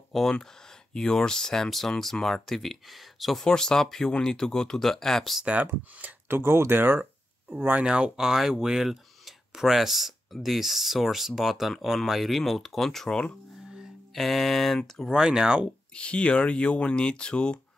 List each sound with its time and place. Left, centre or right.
0.1 s speech: centre
3.4 s speech: centre
6.2 s speech: right
7.0 s a sound: right
7.8 s speech: right
8.2 s speech: centre
13.1 s speech: left
14.1 s speech: centre
15.0 s speech: centre
15.9 s speech: left